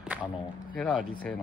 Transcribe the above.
フェラー理性の。